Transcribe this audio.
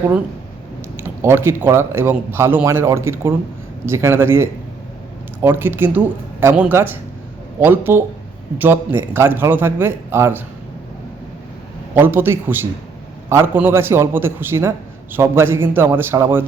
করুন অর্কিড করার এবং ভালো মানের অর্কিড করুন, যেখানে দাঁড়িয়ে অর্কিড কিন্তু এমন গাছ, অল্প যত্নে গাছ ভালো থাকবে আর অল্পতেই খুশি। আর কোনো গাছই অল্পতে খুশি না, সব গাছই কিন্তু আমাদের সারা বছর।